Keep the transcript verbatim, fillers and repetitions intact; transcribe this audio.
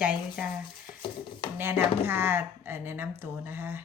ใจอยู่จ้า แนะนำค่ะเอ่อแนะนำตัวนะคะ